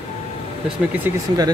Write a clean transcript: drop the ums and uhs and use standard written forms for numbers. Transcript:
तो इसमें किसी किस्म का।